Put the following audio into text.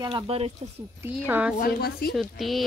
A lavar esta su tía o algo así. Su tía.